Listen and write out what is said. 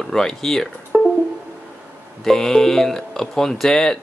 Right here. Then upon that,